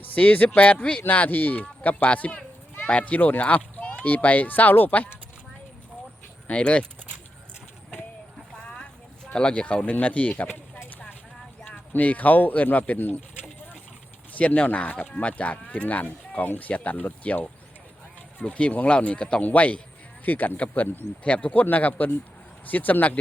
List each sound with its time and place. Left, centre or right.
0.0 s speech: left
1.0 s a child's voice: left
6.5 s speech: left
8.5 s a sound: centre; by 10.5 s left
11.9 s speech: left
14.3 s speech: left
21.2 s speech: left